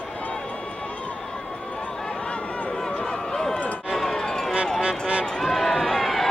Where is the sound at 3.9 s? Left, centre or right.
Centre.